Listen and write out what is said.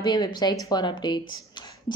RBI websites for updates.